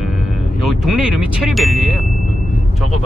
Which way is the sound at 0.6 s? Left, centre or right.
Centre.